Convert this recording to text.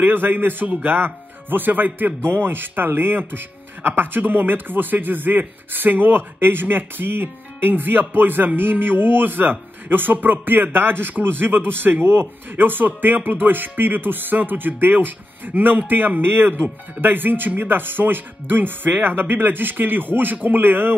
Aí nesse lugar, você vai ter dons, talentos. A partir do momento que você dizer: Senhor, eis-me aqui, envia, pois, a mim, me usa. Eu sou propriedade exclusiva do Senhor, eu sou templo do Espírito Santo de Deus. Não tenha medo das intimidações do inferno. A Bíblia diz que ele ruge como leão.